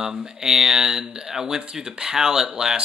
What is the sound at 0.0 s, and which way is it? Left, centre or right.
Speech, centre.